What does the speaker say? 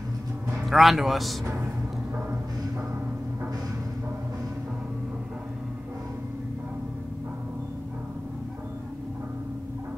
They're onto us.